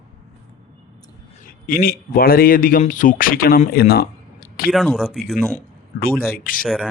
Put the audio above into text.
ഇനി വളരെയധികം സൂക്ഷിക്കണം എന്ന് കിരൺ ഉറപ്പിക്കുന്നു. Do like, share.